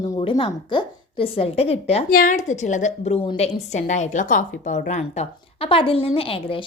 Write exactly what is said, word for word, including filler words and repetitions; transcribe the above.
കൂടി നമുക്ക് റിസൾട്ട് കിട്ടുക. ഞാൻ എടുത്തിട്ടുള്ളത് ബ്രൂവിന്റെ ഇൻസ്റ്റന്റ് ആയിട്ടുള്ള കോഫി പൗഡറാണ് കേട്ടോ. അപ്പോൾ അതിൽ നിന്ന് ഏകദേശം